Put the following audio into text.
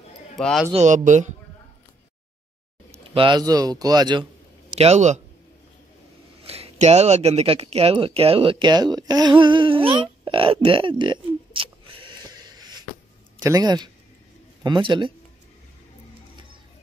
बाज दो अब, बाज दो को आ जाओ। क्या हुआ, क्या हुआ गंदे काका, क्या हुआ, क्या हुआ, क्या हुआ, क्या हुआ? चलें घर मम्मा, चले।